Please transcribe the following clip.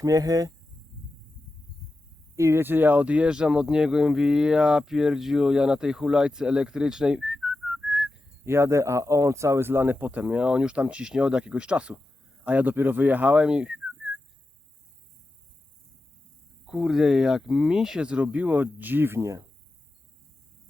Śmiechy. I wiecie, ja odjeżdżam od niego i mówię, ja pierdziu, ja na tej hulajce elektrycznej jadę, a on cały zlany potem, nie? On już tam ciśnie od jakiegoś czasu. A ja dopiero wyjechałem i kurde, jak mi się zrobiło dziwnie.